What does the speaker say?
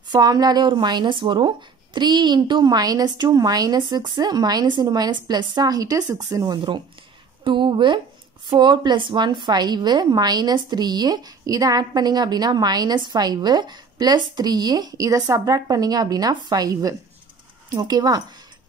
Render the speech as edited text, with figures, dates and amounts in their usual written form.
ஃபார்முலாலே ஒரு மைனஸ் வரும். 3 into minus 2 minus 6, minus into minus plus ஆகிட்டு 6ன்னு வந்துடும். 2 4 plus 1 5 minus 3, இதை ஆட் பண்ணிங்க அப்படின்னா minus 5 plus 3, இதை சப்ராக்ட் பண்ணிங்க அப்படின்னா 5. ஓகேவா?